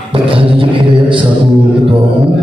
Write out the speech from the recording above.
Bapak Haji Hidayat selaku Ketua Umum.